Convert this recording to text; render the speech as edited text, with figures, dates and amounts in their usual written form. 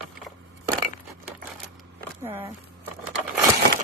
Nah.